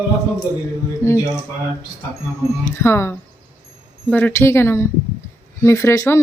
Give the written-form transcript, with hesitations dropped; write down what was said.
झाली पूजा पाठ स्थापना करून. हां, बरं, ठीक आहे ना मग. मी फ्रेश हो.